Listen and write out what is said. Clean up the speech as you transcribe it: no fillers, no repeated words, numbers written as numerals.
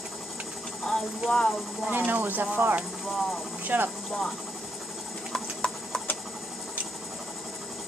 I didn't know it was that far. Shut up.